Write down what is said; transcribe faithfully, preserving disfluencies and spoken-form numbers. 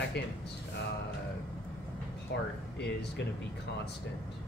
Second uh, part is going to be constant.